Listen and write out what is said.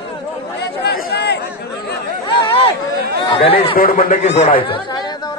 गणेश सोड म्हणलं की सोडायचं.